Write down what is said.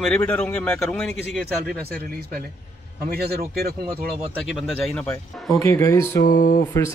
मेरे भी डर होंगे, मैं करूँगा नहीं किसी के सैलरी पैसे रिलीज पहले, हमेशा से रोक के रखूँगा थोड़ा बहुत ताकि बंदा जा ही ना पाए। ओके गाइस, सो फिर से।